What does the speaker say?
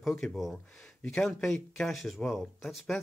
Pokeball. You can pay cash as well. That's better.